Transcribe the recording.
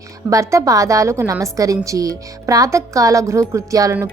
భర్త పాదాలకు నమస్కరించి ప్రాతకాల గృహకృత్యాలను.